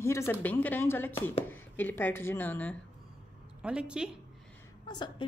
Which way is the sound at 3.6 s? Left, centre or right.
Centre.